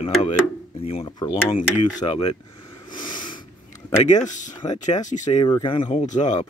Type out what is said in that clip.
Of it, and you want to prolong the use of it, I guess that chassis saver kind of holds up.